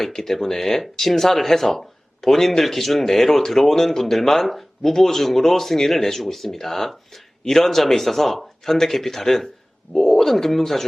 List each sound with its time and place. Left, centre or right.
0.0 s speech: centre